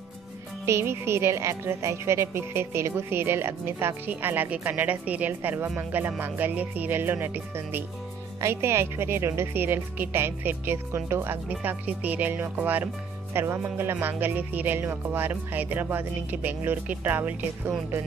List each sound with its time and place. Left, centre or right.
0.7 s a woman's voice: right
11.6 s speech: right
17.0 s speech: right